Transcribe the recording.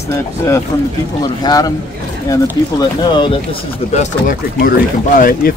That from the people that have had them and the people that know that this is the best electric motor you can buy if